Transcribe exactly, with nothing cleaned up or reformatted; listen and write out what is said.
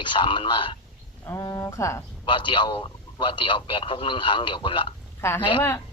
ขสามมันมา อ๋อค่ะ ว่าที่เอาว่าที่เอาแปดหกหนึ่งหางเดียวคนละ ค่ะ ให้ว่า